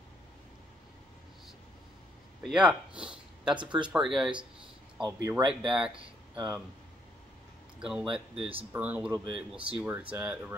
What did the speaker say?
But yeah, that's the first part, guys. I'll be right back. Gonna let this burn a little bit. We'll see where it's at.